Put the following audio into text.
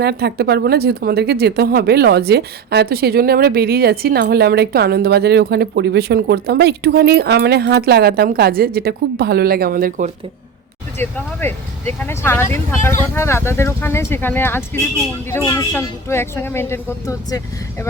আর থাকতে পারবো না, যেহেতু আমাদেরকে যেতে হবে লজে, তো সেই জন্য আমরা বেরিয়ে যাচ্ছি। না হলে আমরা একটু আনন্দবাজারের ওখানে পরিবেশন করতাম বা একটুখানি মানে হাত লাগাতাম কাজে, যেটা খুব ভালো লাগে আমাদের করতে। যেতে হবে যেখানে সারাদিন থাকার কথা দাদাদের ওখানে, সেখানে আজকে যেহেতু মন্দিরে অনুষ্ঠান, দুটো একসঙ্গে মেনটেন করতে হচ্ছে। এবার।